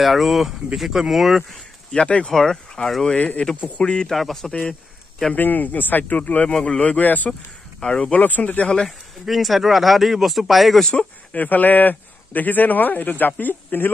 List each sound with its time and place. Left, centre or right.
0.0 s speech: centre
1.9 s speech: left
2.3 s speech: centre
3.2 s speech: left
4.1 s speech: centre
5.3 s speech: left
7.0 s speech: left
7.9 s speech: left
8.2 s speech: left
8.6 s speech: centre
9.2 s speech: centre
11.3 s speech: left